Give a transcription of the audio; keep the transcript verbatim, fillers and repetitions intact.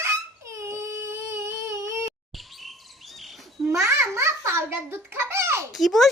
মা মা, পাউডার দুধ খাবে? কি বল?